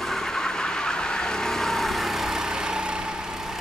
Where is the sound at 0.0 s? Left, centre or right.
Centre.